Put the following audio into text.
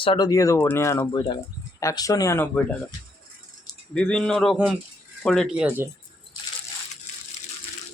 শার্টও দিয়ে দেবো 99 টাকা, 199 টাকা। বিভিন্ন রকম কোয়ালিটি আছে।